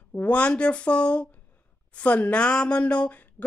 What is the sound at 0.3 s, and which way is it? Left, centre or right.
A woman's voice, left.